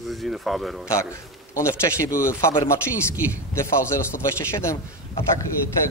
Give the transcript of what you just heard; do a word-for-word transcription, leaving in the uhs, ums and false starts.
Z rodziny Faber właśnie. Tak. One wcześniej były Faber Maczyński D V zero sto dwadzieścia siedem, a tak te